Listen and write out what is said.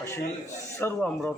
अशी सर्व अमरावती.